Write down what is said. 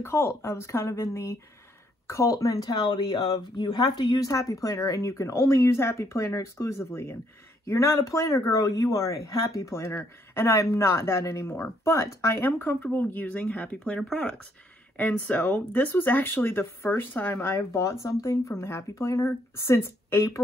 Cult. I was kind of in the cult mentality of you have to use Happy Planner and you can only use Happy Planner exclusively, and you're not a planner girl, you are a Happy Planner, and I'm not that anymore. But I am comfortable using Happy Planner products. And so this was actually the first time I have bought something from the Happy Planner since April.